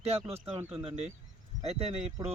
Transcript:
ఆకులు వస్తూ ఉంటుందండి. అయితే ఇప్పుడు.